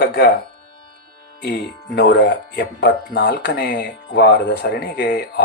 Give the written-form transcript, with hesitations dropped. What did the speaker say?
ಕಗ್ಗ ಈ 174ನೇ ವಾರದ ಸರಣಿಗೆ.